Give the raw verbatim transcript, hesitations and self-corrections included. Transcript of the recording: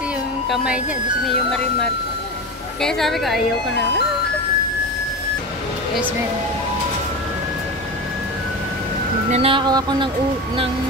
Yung kamay niya, Diyos mio Marimar. Kaya sabi ko, ayaw ko na. Yes, meron. Magnanakaw ako ng, ng.